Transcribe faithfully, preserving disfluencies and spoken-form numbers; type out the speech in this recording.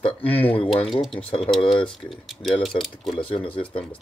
Está muy guango, o sea, la verdad es que ya las articulaciones ya están bastante.